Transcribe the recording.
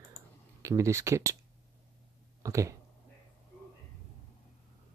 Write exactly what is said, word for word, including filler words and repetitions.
Give me this kit. Okay.